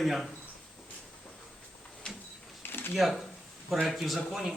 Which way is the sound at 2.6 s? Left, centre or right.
Left.